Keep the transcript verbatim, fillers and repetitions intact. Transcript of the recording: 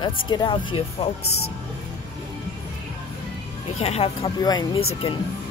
Let's get out of here, folks. You can't have copyright music in.